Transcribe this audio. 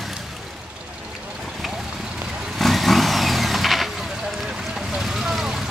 (no speech)